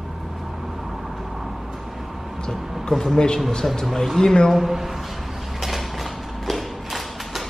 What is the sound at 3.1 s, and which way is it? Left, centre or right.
Speech, centre.